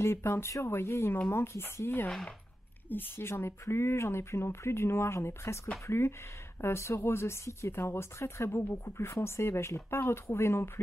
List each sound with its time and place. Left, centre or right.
0.0 s speech: left
7.7 s speech: left